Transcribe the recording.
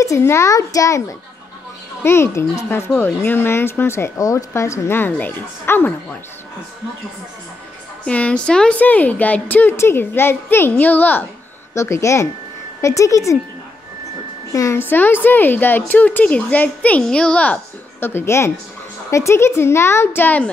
It's now diamond. Anything is possible in your man's must at old spice and not a lady. I'm on a horse. And so say you got two tickets, that thing you love. Look again. The tickets in. And so say you got two tickets, that thing you love. Look again. The tickets are now diamond.